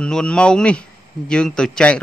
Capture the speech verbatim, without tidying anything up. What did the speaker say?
ចំនួនម៉ោងនេះយើងទៅចែក។